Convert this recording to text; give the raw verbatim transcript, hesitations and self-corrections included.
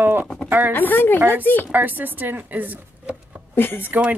Our, I'm hungry. Let's eat. Our, our assistant is is going.